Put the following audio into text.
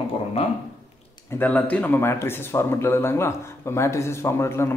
போகிறோம்னா, இதெல்லாத்தையும் நம்ம மேட்ரிசஸ் ஃபார்மெட்டில் எழுதலாங்களா? இப்போ மேட்ரிசஸ் ஃபார்மெட்டில் நம்ம